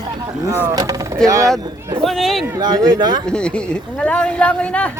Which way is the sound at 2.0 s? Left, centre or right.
Centre.